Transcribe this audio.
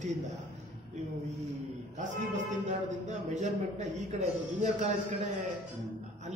ಈ ಖಾಸಗಿ ಬಸ್ ನಿಲ್ದಾಣದಿಂದ ಮೆಜರ್ಮೆಂಟ್ನ ಈ ಕಡೆ ಜೂನಿಯರ್ ಕಾಲೇಜ್ ಕಡೆ.